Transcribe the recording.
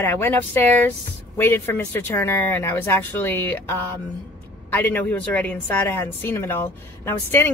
I went upstairs, waited for Mr. Turner, and I was actually, I didn't know he was already inside. I hadn't seen him at all. And I was standing